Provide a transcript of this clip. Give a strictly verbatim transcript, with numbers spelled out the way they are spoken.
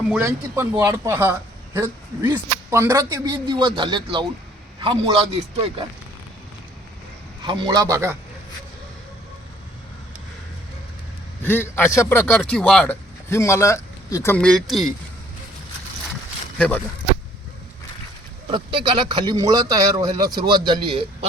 मुळ्यांची पण वाढ पहा. हे वीस पंधरा ते वीस दिवस झालेत लावून. हा मुळा दिसतोय का? हा मुळा बघा. ही अशा प्रकारची वाढ ही मला इथं मिळती. हे बघा, प्रत्येकाला खाली मुळा तयार व्हायला सुरुवात झाली आहे.